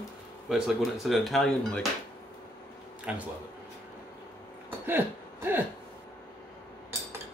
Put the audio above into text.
But it's like when it's an Italian, like, I just love it.